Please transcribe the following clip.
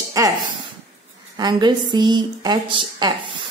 Angle CHF.